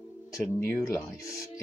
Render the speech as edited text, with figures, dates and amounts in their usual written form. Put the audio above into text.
to new life.